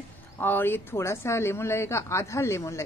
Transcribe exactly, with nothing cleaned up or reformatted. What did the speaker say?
और ये थोड़ा सा लेमन लगेगा, आधा लेमन लगेगा।